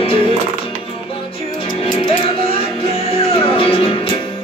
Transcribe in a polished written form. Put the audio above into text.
But you ever.